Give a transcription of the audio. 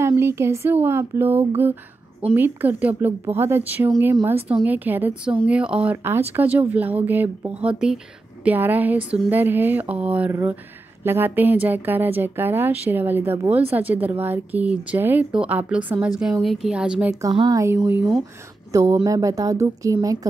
Family, कैसे हो आप लोग? उम्मीद करते हो आप लोग बहुत अच्छे होंगे, मस्त होंगे, खैरियत से होंगे। और आज का जो व्लॉग है बहुत ही प्यारा है, सुंदर है। और लगाते हैं जयकारा जयकारा शेरावाली दा बोल साचे दरबार की जय। तो आप लोग समझ गए होंगे कि आज मैं कहाँ आई हुई हूँ। तो मैं बता दूँ कि मैं